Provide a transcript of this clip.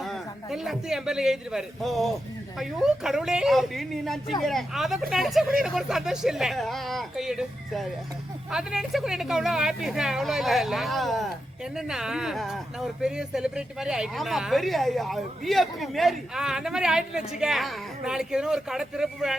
எல்லாத்தையும் என் பேர்ல எழுதிடுவாரு. ஓ. ஐயோ கடவுளே அப்படின்னு நீ நினைச்சுக்கிற. அதை நினைச்ச கூட எனக்கு ஒரு சந்தோஷம் இல்ல. கையெடு. சரி. அது நினைச்ச கூட எனக்கு அவ்வளவு ஹாப்பி, அவ்வளவு இல்ல இல்ல. என்னன்னா, நான் ஒரு பெரிய செலிபிரிட்டி மாதிரி ஆயிட்டேன்னா, ஆமா, பெரிய விஐபி மாரி. அந்த மாதிரி ஆயிட்டுன்னு வச்சுக்க, நாளைக்கு எதனா ஒரு கடை திறப்பு விழா.